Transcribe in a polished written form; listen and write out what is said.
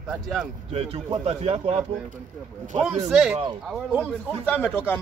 30 yangu. Chukua 30 yako hapo. Huyu mzee ametoka.